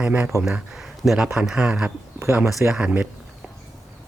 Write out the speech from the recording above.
ให้แม่ผมนะเดือนละ1,500ครับเพื่อเอามาซื้ออาหารเม็ด